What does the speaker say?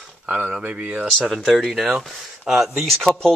I don't know, maybe 7:30 now. These cup holders.